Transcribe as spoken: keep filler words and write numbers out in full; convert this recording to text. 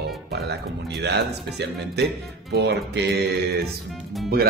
Para la comunidad especialmente, porque es